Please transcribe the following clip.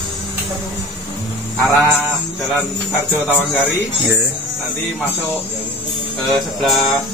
Arah Jalan Karjo Tawangsari. Nanti masuk ke sebelah.